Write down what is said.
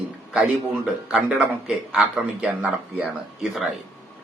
കലിപൂണ്ട് കണ്ടിടമൊക്കെ ആക്രമിക്കാൻ നടക്കുകയാണ് ഇസ്രായേൽ.